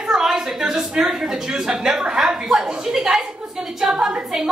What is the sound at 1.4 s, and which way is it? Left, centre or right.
A man's voice, centre.